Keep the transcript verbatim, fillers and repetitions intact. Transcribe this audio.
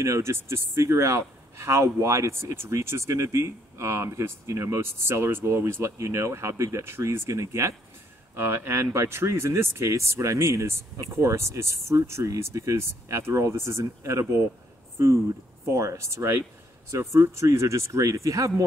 You know, just, just figure out how wide its, its reach is gonna be, um, because, you know, most sellers will always let you know how big that tree is gonna get. Uh, and by trees in this case, what I mean is, of course, is fruit trees, because after all, this is an edible food forest, right? So fruit trees are just great. If you have more